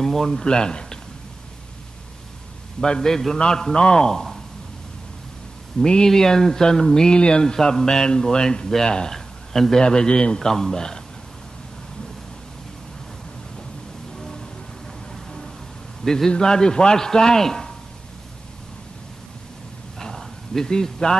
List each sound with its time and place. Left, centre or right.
0.0 s speech: centre
2.8 s speech: centre
6.0 s speech: centre
10.4 s speech: centre
16.0 s a man's voice: centre
16.3 s speech: centre
20.0 s a sound: centre